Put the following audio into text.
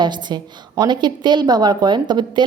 আসছে। অনেকে তেল ব্যবহার করেন, তবে তেল